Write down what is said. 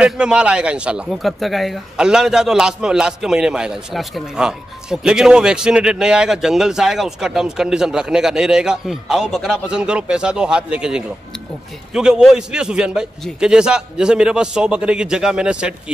में माल आएगा इंशाल्लाह। वो कब तक आएगा? अल्लाह ने चाहे तो लास्ट के महीने में आएगा इंशाल्लाह। लास्ट के महीने। हाँ, लेकिन वो वैक्सीनेटेड नहीं आएगा, जंगल से आएगा, उसका टर्म्स कंडीशन रखने का नहीं रहेगा। आओ बकरा पसंद करो, पैसा दो, हाथ लेके निकलो। ओके। क्योंकि वो इसलिए सुफियान भाई कि जैसे मेरे पास 100 बकरे की जगह मैंने सेट की।